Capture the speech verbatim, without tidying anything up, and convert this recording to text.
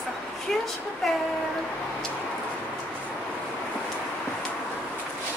Sa Hirsch Hotel.